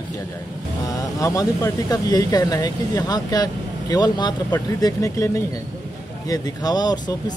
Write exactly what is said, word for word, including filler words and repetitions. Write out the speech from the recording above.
किया जाएगा। आम आदमी पार्टी का भी यही कहना है कि यहाँ क्या केवल मात्र पटरी देखने के लिए नहीं है, ये दिखावा और शोपीस।